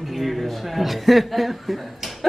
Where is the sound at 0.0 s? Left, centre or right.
Centre.